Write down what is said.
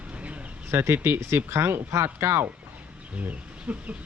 สถิติ 10 ครั้งพลาด 9